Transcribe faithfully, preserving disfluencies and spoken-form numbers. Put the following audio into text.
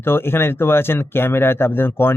তো এখানে দেখতে পাচ্ছেন ক্যামেরা, তারপরে।